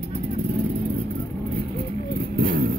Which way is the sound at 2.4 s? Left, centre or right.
Right.